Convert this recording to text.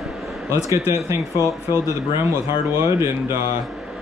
Let's get that thing filled to the brim with hardwood and